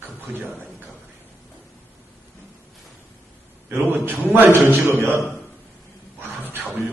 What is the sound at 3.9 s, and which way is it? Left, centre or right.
A man's voice, right.